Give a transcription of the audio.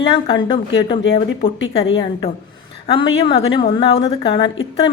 എല്ലാം കണ്ടും കേട്ടും രേവതി പൊട്ടിക്കരയാണ് കേട്ടോ. അമ്മയും മകനും ഒന്നാവുന്നത് കാണാൻ ഇത്ര.